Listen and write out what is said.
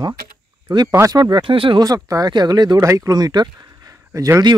क्योंकि 5 मिनट बैठने से हो सकता है कि अगले 2-2.5 किलोमीटर जल्दी।